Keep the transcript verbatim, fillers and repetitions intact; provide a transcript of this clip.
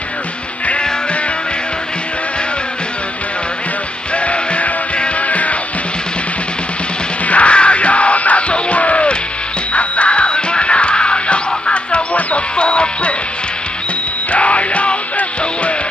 Now you're messing with. Now you're messing with the son of a bitch. Now you're messing with.